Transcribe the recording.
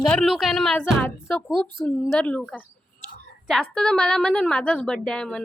सुंदर लुक आहे ना माझं आजचं, खूप सुंदर लुक आहे. जास्त तर मला म्हणून माझाच बड्डे आहे म्हणून.